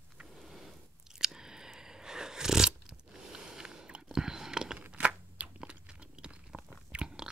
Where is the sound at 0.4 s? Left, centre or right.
Centre.